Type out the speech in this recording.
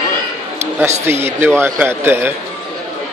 That's the new iPad there.